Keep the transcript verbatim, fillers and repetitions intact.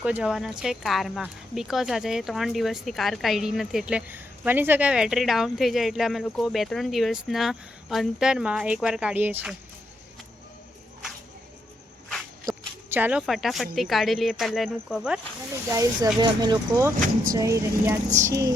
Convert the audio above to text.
લોકો જવાના છે કારમાં, because આજે ત્રણ દિવસથી કાર કાઢી નથી, એટલે બની શકે બેટરી ડાઉન થઈ જાય, એટલે અમે લોકો બે ત્રણ દિવસના અંતરમાં એકવાર કાઢીએ છીએ. તો ચાલો, ફટાફટથી કાઢી લઈએ પહેલાંનું કવર. અને ગાઈઝ, હવે અમે લોકો જઈ રહ્યા છીએ.